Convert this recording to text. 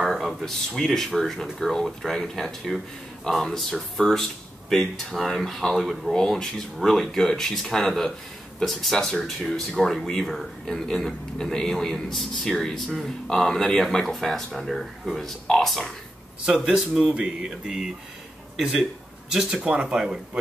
Of the Swedish version of the Girl with the Dragon Tattoo. This is her first big-time Hollywood role, and she's really good. She's kind of the successor to Sigourney Weaver in the Aliens series. And then you have Michael Fassbender, who is awesome. So this movie, is it, just to quantify what